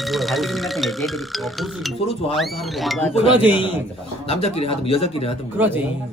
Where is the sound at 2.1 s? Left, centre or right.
Centre.